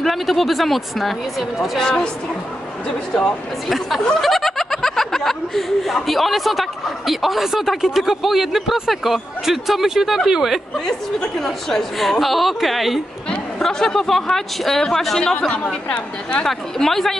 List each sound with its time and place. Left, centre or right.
0.0 s speech: centre
1.8 s speech: centre
3.2 s speech: centre
4.2 s speech: centre
10.9 s speech: centre
13.6 s speech: centre
15.5 s a woman's voice: left
16.4 s speech: centre